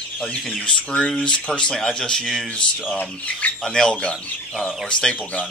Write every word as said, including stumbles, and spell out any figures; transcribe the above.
Uh, you can use screws. Personally, I just used um, a nail gun uh, or staple gun.